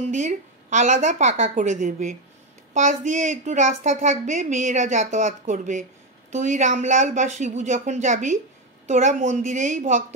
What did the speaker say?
মন্দির আলাদা পাকা করে দেবে। পাশ দিয়ে একটু রাস্তা থাকবে, মেয়েরা যাতায়াত করবে। তুই রামলাল বা শিবু যখন যাবি, তোরা মন্দিরেই ভক্ত।